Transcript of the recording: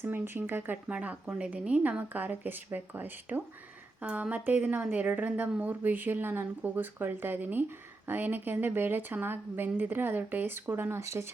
ಹಸಿಮೆಣ್ಸಿನ್ಕಾಯಿ ಕಟ್ ಮಾಡಿ ಹಾಕ್ಕೊಂಡಿದ್ದೀನಿ, ನಮಗೆ ಖಾರಕ್ಕೆ ಎಷ್ಟು ಬೇಕೋ ಅಷ್ಟು. ಮತ್ತು ಇದನ್ನು ಒಂದು 2ರಿಂದ 3 ವಿಷಿಲ್ನ ನಾನು ಕೂಗಿಸ್ಕೊಳ್ತಾ ಇದ್ದೀನಿ. ಏನಕ್ಕೆ ಅಂದರೆ ಬೇಳೆ ಚೆನ್ನಾಗಿ ಬೆಂದಿದ್ರೆ ಅದರ ಟೇಸ್ಟ್ ಕೂಡ ಅಷ್ಟೇ.